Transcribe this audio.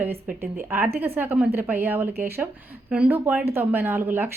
ప్రవేశపెట్టింది. ఆర్థిక శాఖ మంత్రి పయ్యావుల కేశవ్ 2.94 లక్షల.